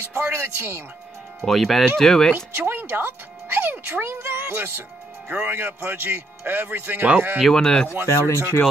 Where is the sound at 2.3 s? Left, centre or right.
Right.